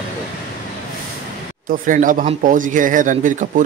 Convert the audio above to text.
तो फ्रेंड अब हम पहुंच गए हैं रणबीर कपूर।